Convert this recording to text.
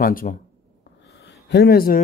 앉지 마. 헬멧을.